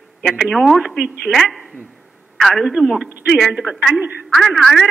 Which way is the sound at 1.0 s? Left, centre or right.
Centre.